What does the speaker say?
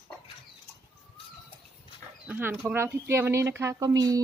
อาหารของเราที่เตรียมวันนี้นะคะ ก็มี